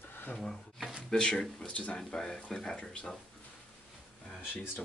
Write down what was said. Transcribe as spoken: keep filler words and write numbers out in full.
Oh, wow. This shirt was designed by Cleopatra herself. Uh, she used to